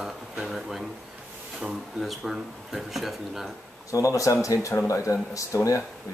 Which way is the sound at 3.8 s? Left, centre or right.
Left.